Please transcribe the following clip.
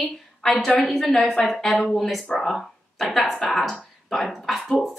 I don't even know if I've ever worn this bra. Like, that's bad. But I've bought